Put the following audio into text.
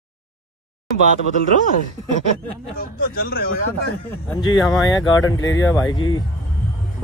बात बदल रहा हो। तुम तो जल रहे हो यार। हाँ जी, हम आए हैं गार्डन गैलेरिया भाई की।